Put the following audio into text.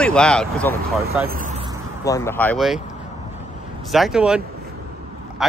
Really loud because all the cars drive along the highway. Is that the one? I